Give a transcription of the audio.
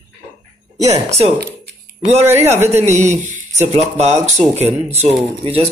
Yeah, so we already have it in the Ziploc bag soaking, so we're just